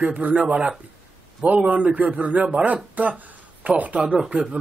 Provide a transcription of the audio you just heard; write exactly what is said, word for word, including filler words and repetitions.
Köpürüne барат. Волганын köpürüne барат да тоқтады köpür.